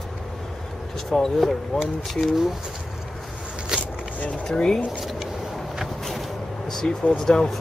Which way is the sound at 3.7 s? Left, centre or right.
Centre.